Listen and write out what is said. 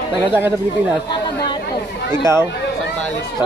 Taga saan ka sa Pilipinas? Cotabato. Ikaw? Zambales.